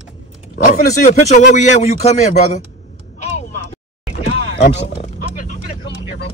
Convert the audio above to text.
Bro. I'm finna see a picture of where we at when you come in, brother. Oh my God. I'm sorry. I'm finna come up there, bro.